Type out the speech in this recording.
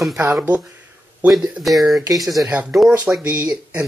Compatible with their cases that have doors like the